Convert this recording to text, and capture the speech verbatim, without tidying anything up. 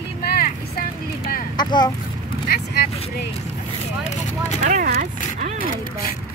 Lima. Isang lima. Ako. As Ate Grace. Okay. Parehas? Ah. Iba.